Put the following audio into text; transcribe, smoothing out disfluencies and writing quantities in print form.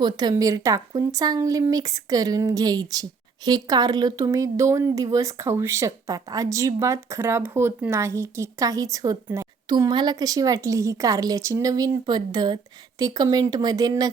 कोथिंबीर टाकून चांगली मिक्स करून घ्यायची. हे कारलं तुम्ही 2 दिवस खाऊ शकतात, अजिबात खराब होत नाही की काहीच होत नाही. तुम्हाला कशी वाटली ही कारल्याची नवीन पद्धत ते कमेंटमध्ये.